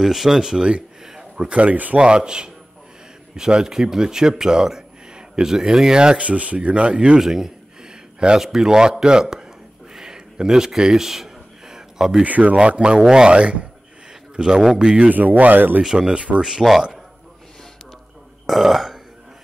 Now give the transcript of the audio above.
Essentially, for cutting slots, besides keeping the chips out, is that any axis that you're not using has to be locked up. In this case, I'll be sure and lock my Y, because I won't be using a Y at least on this first slot.